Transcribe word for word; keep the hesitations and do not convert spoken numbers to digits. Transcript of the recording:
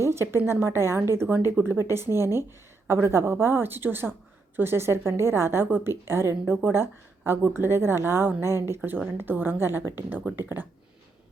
చెప్పిందనమాట, ఏమండి ఇదిగోండి గుడ్లు పెట్టేసినాయి అని. అప్పుడు గబగబా వచ్చి చూసాం. చూసేసరికండి రాధా గోపి ఆ రెండు కూడా ఆ గుడ్ల దగ్గర అలా ఉన్నాయండి. ఇక్కడ చూడండి దూరంగా ఎలా పెట్టిందో గుడ్డు ఇక్కడ.